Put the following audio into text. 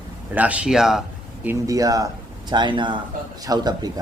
Russia, India, China, South Africa.